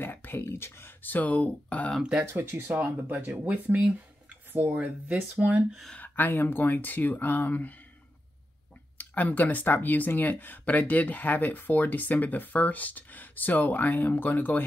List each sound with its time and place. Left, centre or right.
0.0 s speech: left
1.0 s speech: left
2.2 s speech: right
2.5 s speech: right
4.5 s speech: right
4.7 s speech: right
5.9 s speech: left
8.9 s speech: left